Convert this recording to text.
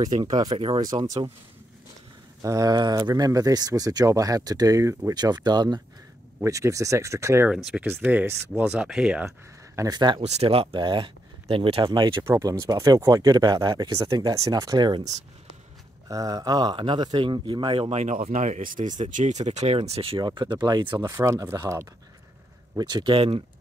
Everything perfectly horizontal. Remember, this was a job I had to do, which I've done, which gives us extra clearance because this was up here, and if that was still up there, then we'd have major problems. But I feel quite good about that because I think that's enough clearance. Another thing you may or may not have noticed is that due to the clearance issue, I put the blades on the front of the hub, which again